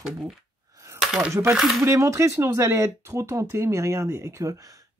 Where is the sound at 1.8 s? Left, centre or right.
Right.